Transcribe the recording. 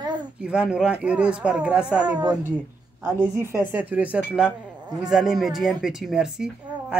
Qui va nous rendre heureuses par grâce à le bon Dieu. Allez-y faire cette recette-là. Vous allez me dire un petit merci.